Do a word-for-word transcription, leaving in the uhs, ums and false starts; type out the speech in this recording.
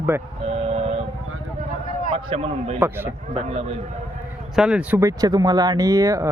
बर. अं, पक्ष म्हणून बैल आहे त्याला. पक्ष, बर. चांगला बैल आहे. चालेल, शुभेच्छा तुम्हाला आणि.